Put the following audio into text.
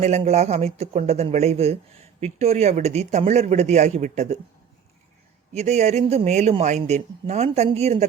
மாநிலங்களாக அமைத்துக் கொண்டதன் விளைவு விக்டோரியா விடுதி தமிழர் விடுதியாகிவிட்டது. இதை அறிந்து மேலும் ஆய்ந்தேன். நான் தங்கியிருந்த